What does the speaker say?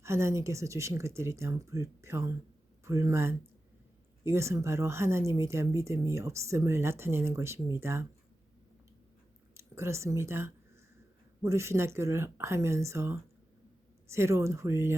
하나님께서 주신 것들에 대한 불평, 불만, 이것은 바로 하나님에 대한 믿음이 없음을 나타내는 것입니다. 그렇습니다. 무릎신학교를 하면서 새로운 훈련,